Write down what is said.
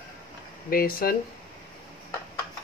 बेसन.